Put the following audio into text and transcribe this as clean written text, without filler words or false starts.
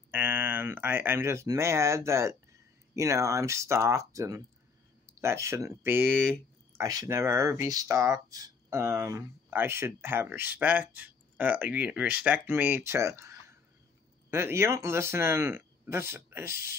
And I'm just mad that, you know, I'm stalked, and that shouldn't be. I should never ever be stalked. I should have respect. You respect me to... You don't listen in. This is.